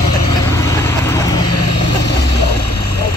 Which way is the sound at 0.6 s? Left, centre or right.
Centre.